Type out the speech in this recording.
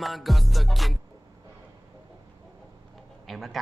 Em nó.